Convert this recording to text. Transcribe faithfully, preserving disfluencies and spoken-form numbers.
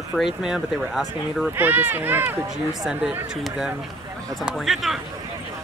For Eighth Man, but they were asking me to record this game. Could you send it to them at some point?